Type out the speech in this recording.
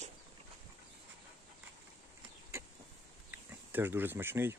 Теж дуже смачний.